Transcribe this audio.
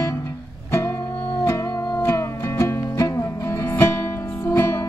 Oh, amor, sinta sua.